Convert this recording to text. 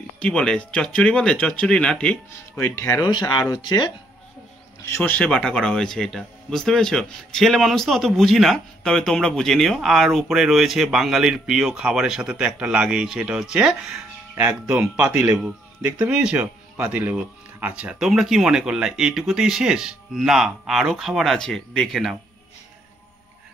কি বলে চচ্চড়ি বলে, চচ্চড়ি না ঠিক, ওই ঢেঁড়স আর হচ্ছে সর্ষে বাটা করা হয়েছে এটা, বুঝতে পেরেছো? ছেলে মানুষ তো অত বুঝি না, তবে তোমরা বুঝে নিও। আর উপরে রয়েছে বাঙালির প্রিয় খাবারের সাথে তো একটা লাগেই, সেটা হচ্ছে একদম পাতিলেবু। দেখতে পেয়েছো পাতিলেবু? আচ্ছা, তোমরা কি মনে করলে এইটুকুতেই শেষ? না, আরও খাবার আছে, দেখে নাও।